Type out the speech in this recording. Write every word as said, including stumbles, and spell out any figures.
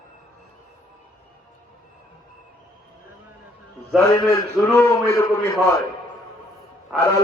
জালিমের জুলুম এরকমই হয়। আর।